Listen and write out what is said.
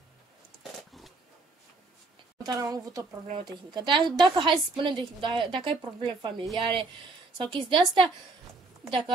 Dar am avut o problemă tehnică. Dar dacă, hai să spunem, dacă ai probleme familiare sau chestii de astea, dacă